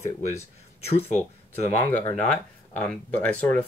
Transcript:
If it was truthful to the manga or not, but I sort of